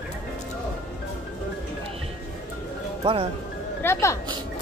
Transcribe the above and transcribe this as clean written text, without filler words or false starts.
Mana? Berapa?